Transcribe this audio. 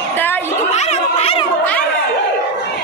இங்க பாரு, அங்க பாரு, அங்க பாரு.